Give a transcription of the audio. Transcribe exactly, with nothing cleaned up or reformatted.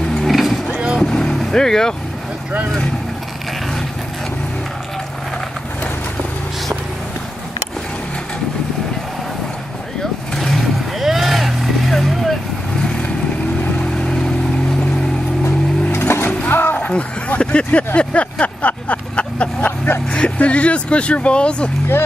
There you go. There you go. That's driver. There you go. Yeah! See, I knew it. Ow! Did you just squish your balls? Yeah.